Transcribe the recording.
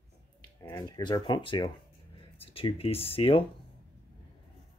And here's our pump seal. It's a two-piece seal.